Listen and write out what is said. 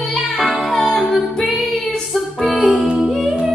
Lion, the beast, the beast.